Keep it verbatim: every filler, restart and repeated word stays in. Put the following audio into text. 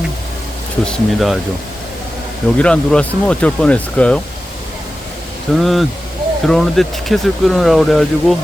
좋습니다. 아주. 여기를 안 들어왔으면 어쩔 뻔했을까요? 저는 들어오는데 티켓을 끊으라고 그래가지고.